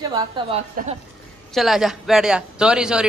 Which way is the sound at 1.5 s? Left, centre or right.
Centre.